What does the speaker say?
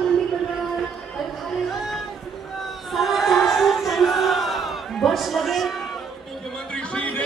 मंदिर बन रहा है और 450 500 वर्ष लगे। मुख्यमंत्री श्री।